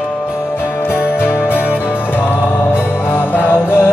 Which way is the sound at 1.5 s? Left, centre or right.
Left.